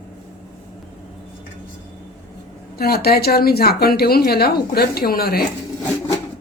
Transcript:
तर आता याच्यावर मी झाकण ठेवून ह्याला उकडत ठेवणार आहे.